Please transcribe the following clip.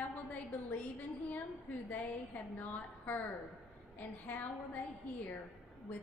How will they believe in him who they have not heard? And how will they hear